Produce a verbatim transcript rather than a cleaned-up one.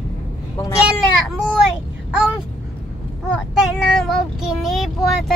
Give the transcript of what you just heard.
បងណា ជាអ្នកមួយអូនពួកតែណាបងគីនេះពួក។